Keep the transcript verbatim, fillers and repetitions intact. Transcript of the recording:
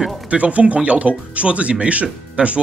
对方疯狂摇头，说自己没事，但说。